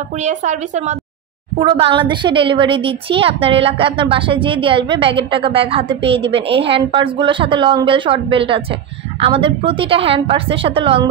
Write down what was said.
Courier সার্ভিসের মাধ্যমে পুরো বাংলাদেশে ডেলিভারি দিচ্ছি। আপনার এলাকায় আপনার বাসায় যেয়ে দিয়ে আসবে, ব্যাগের টাকা ব্যাগ হাতে পেয়ে দিবেন। এই হ্যান্ড পার্সগুলোর সাথে long belt, short belt আছে। আমাদের প্রতিটা হ্যান্ড পার্সের সাথে লং।